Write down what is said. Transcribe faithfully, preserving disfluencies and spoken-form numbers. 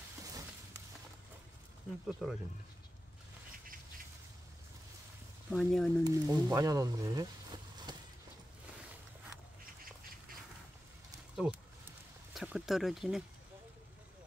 음, 또 떨어졌네. 많이 안 왔네. 어우, 많이 안 왔네. 여보. 자꾸 떨어지네.